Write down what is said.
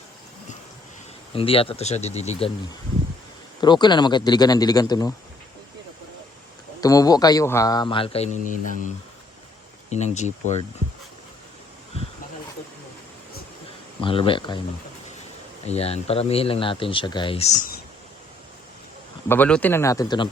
Hindi yata to siya didiligan eh. Pero okay lang naman kahit diligan ng diligan to, no? Tumubo kayo ha. Mahal kayo ni Ninang G-Ford. Mahal ba kayo mo? Ayan, paramihin lang natin siya, guys. Babalutin lang natin to ng